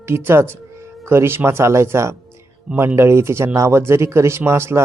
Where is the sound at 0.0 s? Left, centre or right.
Right.